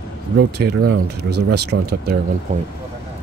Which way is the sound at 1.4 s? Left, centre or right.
Right.